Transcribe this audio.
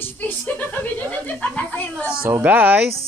So guys,